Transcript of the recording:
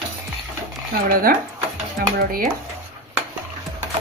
அவ்வளோதான் நம்மளுடைய.